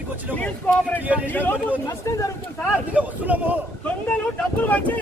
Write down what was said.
Please cooperate sir. ఈ రోజు నష్టం జరుగుతుంది సార్. వస్తున్నాము. దొంగలు డబ్బులు పంచి.